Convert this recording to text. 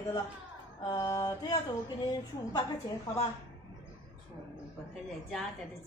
的了，这样子我给你出500块钱，好吧？出500块钱，家家的。